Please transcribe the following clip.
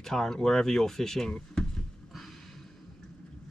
Current wherever you're fishing.